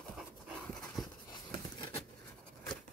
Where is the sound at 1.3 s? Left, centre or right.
Centre.